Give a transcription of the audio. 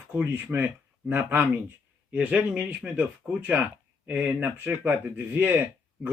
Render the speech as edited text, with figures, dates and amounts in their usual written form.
Wkuliśmy na pamięć. Jeżeli mieliśmy do wkucia na przykład dwie